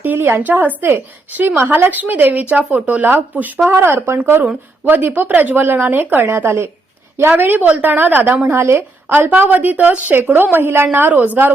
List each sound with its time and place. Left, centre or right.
0.0 s a woman's voice: right